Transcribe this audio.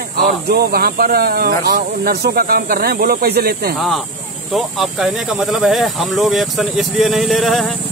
और जो वहाँ पर नर्सों का काम कर रहे हैं वो लोग पैसे लेते हैं। हाँ, तो अब कहने का मतलब है हम लोग एक्शन इसलिए नहीं ले रहे हैं।